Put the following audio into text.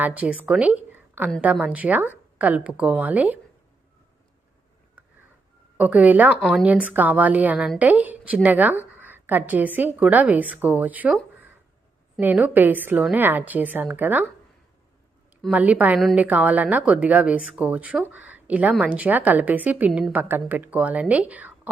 Add చేసుకొని అంతా మంచిగా కలుపుకోవాలి. ఒకవేళ ఆనియన్స్ కావాలి అని అంటే చిన్నగా కట్ చేసి కూడా వేసుకోవచ్చు. నేను పేస్ట్లోనే యాడ్ చేశాను కదా. మళ్ళీ పైనుండి కావాలన్నా కొద్దిగా వేసుకోవచ్చు. ఇలా మంచిగా కలిపేసి పిండిని పక్కన పెట్టుకోవాలండి.